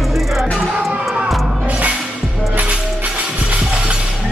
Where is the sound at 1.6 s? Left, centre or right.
Right.